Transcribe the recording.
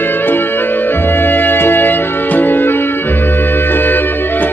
(no speech)